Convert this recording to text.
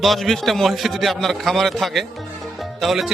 10-20টা মহিষ যদি আপনার খামারে থাকে তাহলে।